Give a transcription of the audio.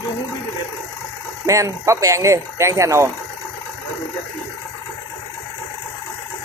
อยู่หูพี่11 แม่นเขาแปลงดิแปลงแค่นเอา เดี๋ยวดูเจ็ดสี่